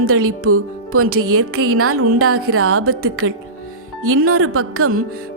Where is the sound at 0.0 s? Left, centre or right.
Right.